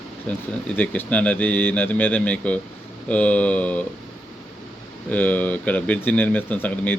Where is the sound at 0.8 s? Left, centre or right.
Centre.